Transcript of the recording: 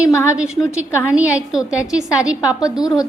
महाविष्णूची कहाणी ऐकतो त्याची सारी पापं दूर होतात.